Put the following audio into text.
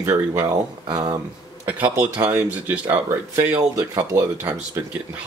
Very well. A couple of times it just outright failed. A couple other times it's been getting